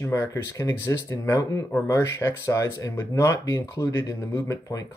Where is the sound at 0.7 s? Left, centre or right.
Left.